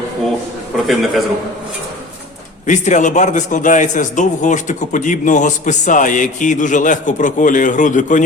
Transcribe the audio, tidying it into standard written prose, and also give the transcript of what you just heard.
У противника з рук. Вістря алебарди складається з довгого штикоподібного списа, який дуже легко проколює груди коню.